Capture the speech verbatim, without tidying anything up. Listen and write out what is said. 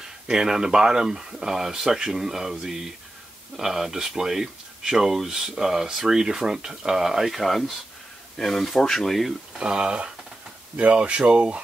And on the bottom uh, section of the uh, display shows uh, three different uh, icons, and unfortunately uh, they all show.